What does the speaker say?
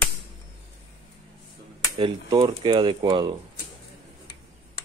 el torque adecuado.